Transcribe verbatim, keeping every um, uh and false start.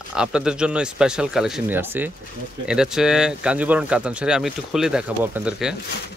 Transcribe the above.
আপনাদের জন্য special collection নিয়ে আসছি। এটা হচ্ছে কাঞ্জিভরম কাতান শাড়ি। আমি একটু খুলে দেখাবো আপনাদেরকে।